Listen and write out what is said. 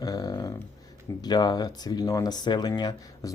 для цивільного населення.